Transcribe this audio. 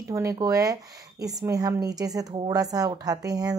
होने को है। इसमें हम नीचे से थोड़ा सा उठाते हैं।